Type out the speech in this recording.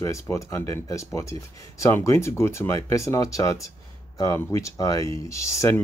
To export and then export it. So I'm going to go to my personal chat, which I send.